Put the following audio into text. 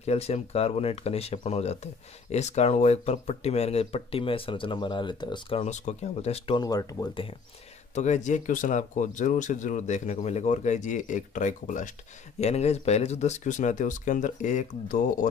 Calcium carbonate का निक्षेपण हो जाता है। इस कारण वो एक पट्टी में यानी पट्टी में संरचना बना लेता है, उस कारण उसको क्या बोलते हैं, स्टोनवर्ट बोलते हैं। तो गाइस ये क्वेश्चन आपको जरूर से जरूर देखने को मिलेगा। और गाइस ये एक ट्राइकोब्लास्ट, यानी गाइस पहले जो 10 क्वेश्चन आते हैं उसके अंदर 1, 2 और